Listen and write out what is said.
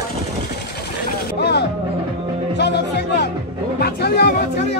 হ্যাঁ, চলো একবার। মাঝখানে।